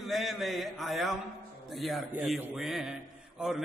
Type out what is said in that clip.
नए नए आयाम तैयार किए हुए हैं और।